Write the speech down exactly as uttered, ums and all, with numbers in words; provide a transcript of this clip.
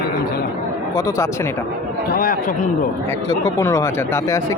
কত চাচ্ছেন এটা? একশো পনেরো। এক লক্ষ পনেরো হাজার। দাঁতে আছে?